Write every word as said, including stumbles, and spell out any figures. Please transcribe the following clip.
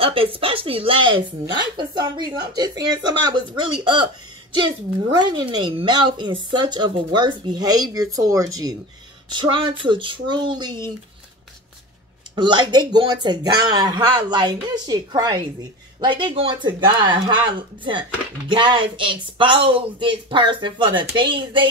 Up, especially last night for some reason. I'm just hearing somebody was really up, just running their mouth in such of a worse behavior towards you. Trying to truly, like, they going to God highlighting. This shit crazy. Like, they going to God highlight, guys expose this person for the things they